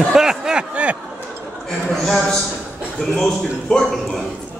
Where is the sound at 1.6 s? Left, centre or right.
Centre.